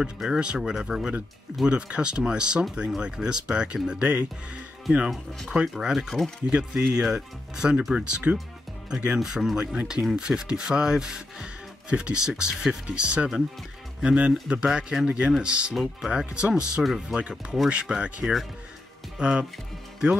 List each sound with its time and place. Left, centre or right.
0.2 s speech: centre
5.7 s speech: centre
6.0 s speech: centre
6.4 s speech: centre
9.2 s speech: centre
18.2 s speech: centre
19.1 s speech: centre